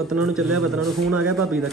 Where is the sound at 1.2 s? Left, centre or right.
Centre.